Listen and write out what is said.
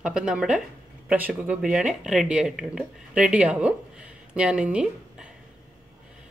അപ്പം നമ്മുടെ pressure cooker biryani ready ആയിട്ടുണ്ട്. റെഡിയാവും. ഞാനിനി.